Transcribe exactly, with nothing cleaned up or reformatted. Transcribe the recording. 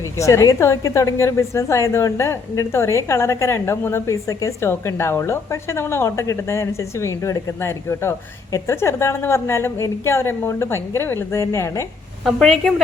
ചെറിയ തുകയ്ക്ക് തുടങ്ങിയ ഒരു ബിസിനസ് ആയതുകൊണ്ട് എന്റെ അടുത്ത് ഒരേ കളറൊക്കെ രണ്ടോ മൂന്നോ പീസൊക്കെ സ്റ്റോക്ക് ഉണ്ടാവുള്ളൂ. പക്ഷേ നമ്മൾ ഓർഡർ കിട്ടുന്നതിനനുസരിച്ച് വീണ്ടും എടുക്കുന്നതായിരിക്കും കേട്ടോ. എത്ര ചെറുതാണെന്ന് പറഞ്ഞാലും എനിക്ക് ആ ഒരു എമൗണ്ട് ഭയങ്കര വലുത് തന്നെയാണ്. അപ്പോഴേക്കും.